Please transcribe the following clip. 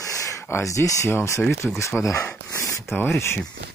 А здесь я вам советую, господа товарищи,